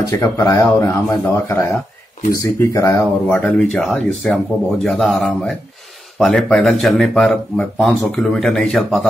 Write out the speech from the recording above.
Checkup कराया और यहाँ मैं दवा कराया, यूसीपी कराया और वाटल भी चढ़ा, जिससे हमको बहुत ज्यादा आराम है। पहले पैदल चलने पर मैं 500 किलोमीटर नहीं चल पाता।